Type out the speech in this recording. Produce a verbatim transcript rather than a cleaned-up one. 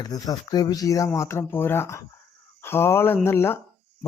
Subscribe ചെയ്താൽ മാത്രം പോരാ, ഹാൾ എന്നുള്ള.